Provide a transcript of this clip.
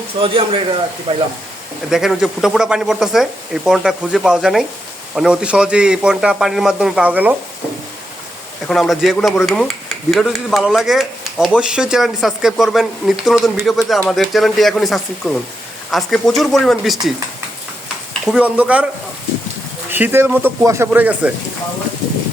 সহজে আমরা এটা আর কি পাইলাম। দেখেন ওই যে ফুটা ফুটা পানি পড়তেছে, এই পয়েন্টটা খুঁজে পাওয়া যায় নাই, মানে অতি সহজেই এই পয়েন্টটা পানির মাধ্যমে পাওয়া গেল। এখন আমরা যে কোনো বলে দেবো। ভিডিওটি যদি ভালো লাগে অবশ্যই চ্যানেলটি সাবস্ক্রাইব করবেন। নিত্য নতুন ভিডিও পেতে আমাদের চ্যানেলটি এখনই সাবস্ক্রাইব করুন। আজকে প্রচুর পরিমাণ বৃষ্টি, খুবই অন্ধকার, শীতের মতো কুয়াশা পড়ে গেছে।